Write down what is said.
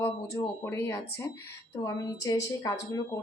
বোঝো ওপরেই আছে, তো আমি নিচে এসে কাজগুলো।